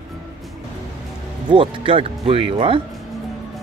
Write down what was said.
Вот как было.